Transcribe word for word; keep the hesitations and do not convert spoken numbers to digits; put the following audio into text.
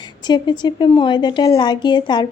চেপে চেপে ময়দাটা লাগিয়ে তারপর।